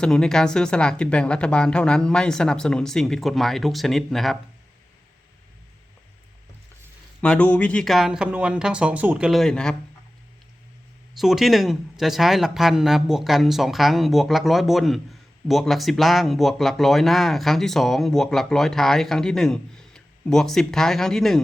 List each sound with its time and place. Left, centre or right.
0.0 s a man's voice: centre
7.2 s a man's voice: centre
11.2 s a man's voice: centre